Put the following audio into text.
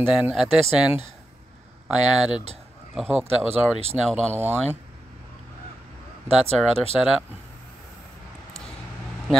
And then at this end, I added a hook that was already snelled on a line. That's our other setup. Now